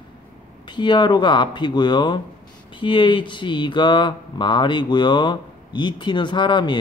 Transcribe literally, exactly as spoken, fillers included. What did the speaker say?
피알오가 앞이고요. 피에이치이가 말이고요. 이티는 사람이에요.